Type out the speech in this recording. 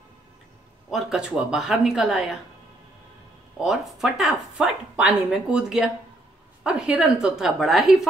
और कछुआ बाहर निकल आया और फटाफट पानी में कूद गया। और हिरन तो था बड़ा ही।